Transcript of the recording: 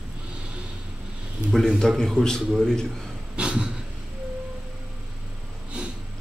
Блин, так не хочется говорить.